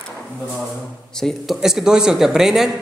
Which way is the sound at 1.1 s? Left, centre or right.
Centre.